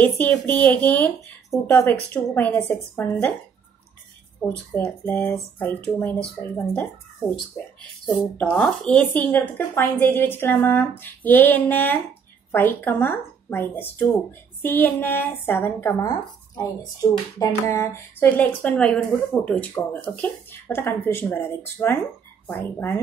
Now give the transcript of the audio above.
AC எப்படி? Again root of x2 minus x1 the whole square plus y2 minus y1 the whole square. So root of ACங்கிறதுக்கு points எழுதி வச்சுக்கலாமா? A என்ன? 5 comma minus 2. C என்ன? 7 comma minus 2. Done. So இதில் x1 y1 கூட போட்டு வச்சுக்கோங்க. Okay, அப்போ தான் கன்ஃபியூஷன் வராது. x1 y1.